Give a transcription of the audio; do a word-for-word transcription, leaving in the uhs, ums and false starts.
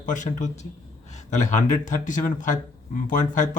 Percent হচ্ছে। তাহলে hundred thirty seven five point five.